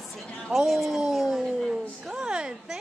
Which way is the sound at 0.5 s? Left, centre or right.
Centre.